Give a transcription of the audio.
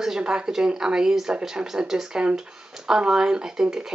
And packaging, and I used like a 10% discount online. I think it came